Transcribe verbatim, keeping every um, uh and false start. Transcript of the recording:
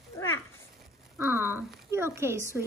Aw, you okay, sweetie?